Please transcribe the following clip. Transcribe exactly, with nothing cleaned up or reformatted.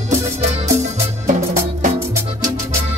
(no speech)